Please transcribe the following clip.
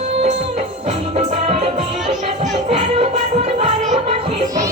দিন যায় দিন আসে, 13 পার্বণ 12 মাসে।